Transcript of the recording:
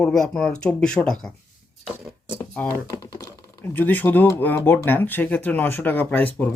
পড়বে আপনার 2400 টাকা। আর যদি শুধু বোর্ড নেন সেক্ষেত্রে 900 টাকা প্রাইস পড়বে।